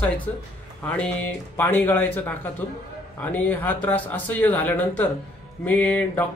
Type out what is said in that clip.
आणि पाणी गळायचं नाकातून आणि हा त्रास असह्य झाल्यानंतर मी डॉक्टर.